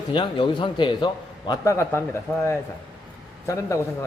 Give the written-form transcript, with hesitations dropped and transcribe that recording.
그냥 여기 상태에서 왔다 갔다 합니다. 살살 자른다고 생각.